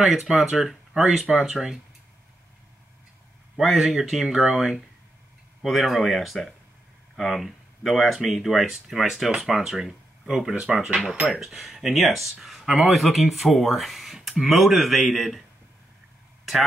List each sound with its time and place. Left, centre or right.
0.0 s speech: centre
3.5 s speech: centre
10.7 s speech: centre